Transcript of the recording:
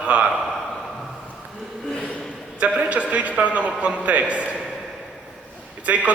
Гарна. Ця притча стоїть в певному контексті. І цей